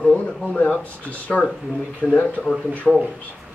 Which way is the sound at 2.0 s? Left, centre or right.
Left.